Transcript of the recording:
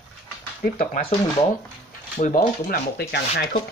Tiếp tục mã số 14. 14 cũng là một cây cần hai khúc.